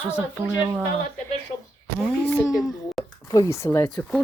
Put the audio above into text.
Заплела. Тебе, щоб повісити вдвох. Повісила я цю.